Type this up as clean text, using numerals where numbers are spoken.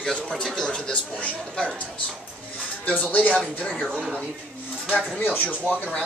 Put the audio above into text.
Particular to this portion of the Pirate's House. There was a lady having dinner here early one evening, and after her meal she was walking around.